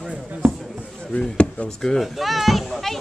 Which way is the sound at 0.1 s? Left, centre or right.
Right.